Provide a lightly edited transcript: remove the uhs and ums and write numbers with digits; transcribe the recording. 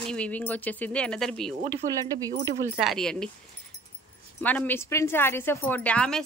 Weaving వచ్చేసింది. Another beautiful అంటే beautiful sari అండి. మనం misprint saris 4 damage.